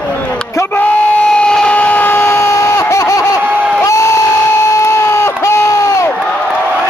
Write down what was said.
Come on!